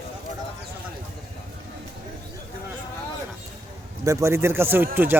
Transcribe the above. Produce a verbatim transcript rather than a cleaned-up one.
ব্যাপারীদের কাছেও একটু।